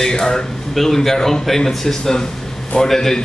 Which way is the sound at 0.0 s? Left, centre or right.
Centre.